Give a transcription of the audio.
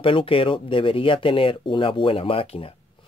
Peluquero debería tener una buena máquina.